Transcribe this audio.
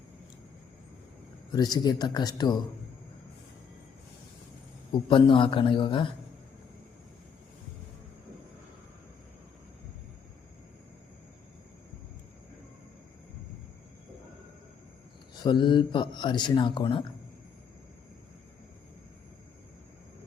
ರುಚಿಗೆ ತಕ್ಕಷ್ಟು ಉಪ್ಪನ್ನು ಹಾಕೋಣ. ಇವಾಗ ಸ್ವಲ್ಪ ಅರಿಶಿಣ ಹಾಕೋಣ.